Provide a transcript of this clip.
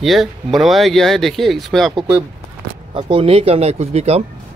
ये बनवाया गया है। देखिए इसमें आपको नहीं करना है कुछ भी काम।